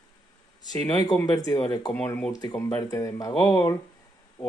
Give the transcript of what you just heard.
Si no hay convertidores como el multiconverter de Magol o